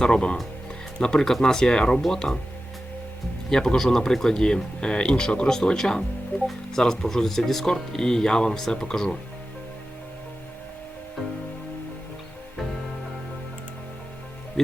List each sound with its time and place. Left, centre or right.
0.0 s speech: centre
3.5 s speech: centre